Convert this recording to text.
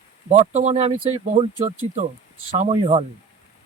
বর্তমানে আমি সেই বহুল চর্চিত সাময়ী হল।